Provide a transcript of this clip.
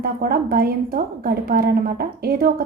కూడా భయంతో గడిపారనమాట. ఏదో ఒక.